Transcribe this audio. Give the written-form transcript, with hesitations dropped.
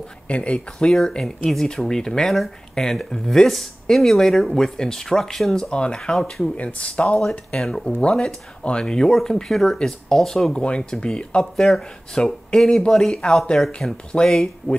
in a clear and easy to read manner. And this emulator with instructions on how to install it and run it on your computer is also going to be up there, so anybody out there can play with